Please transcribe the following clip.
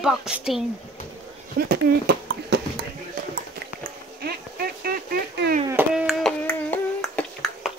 Box thing.